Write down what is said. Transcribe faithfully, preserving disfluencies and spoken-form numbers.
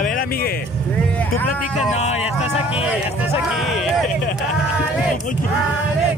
A ver, amigue, tú platicas, no, ya estás aquí, ya estás aquí.